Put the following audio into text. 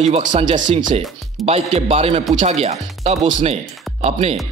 युवक संजय सिंह से बाइक के बारे में पूछा गया, तब उसने अपने